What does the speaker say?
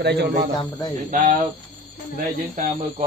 ប្តីចូលមក ចាំប្តី យើងដើរភ្នែកយើងតាមមើលគាត់។